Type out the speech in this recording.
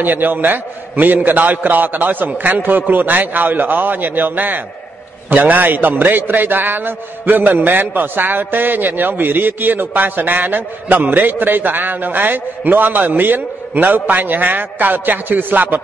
ញាតិញោមណា មានក៏ដោយ ក្រក៏ដោយ សំខាន់ធ្វើខ្លួនឯងឲ្យល្អ ញាតិញោមណា។ យ៉ាងហើយ តម្រេកត្រីតអាលហ្នឹងវាមិនមែនប្រសើរទេ ញាតិញោម។ វិរាគានុបស្សនាហ្នឹង តម្រេកត្រីតអាលហ្នឹងឯងនាំឲ្យមាននៅបញ្ហាកើតចាស់ឈឺស្លាប់។